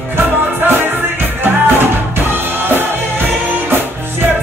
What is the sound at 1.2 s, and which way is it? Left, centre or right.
Music, right.